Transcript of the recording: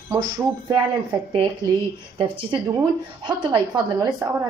مشروب فعلا فتاك لتفتيت الدهون. حط like فضلا وليس امرا.